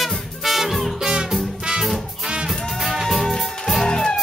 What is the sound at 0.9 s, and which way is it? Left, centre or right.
Music, centre.